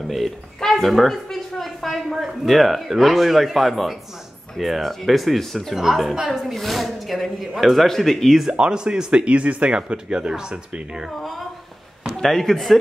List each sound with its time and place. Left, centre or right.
0.1 s a woman's voice: centre
5.8 s a woman's voice: centre
8.5 s speech: centre
11.1 s a woman's voice: centre